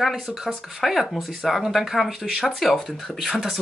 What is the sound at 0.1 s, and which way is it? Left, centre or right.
Speech, centre.